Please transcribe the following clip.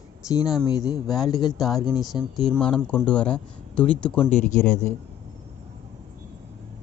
சீனா மீது world health organisation தீர்மானம் கொண்டு வர துடித்துக் கொண்டிருக்கிறது.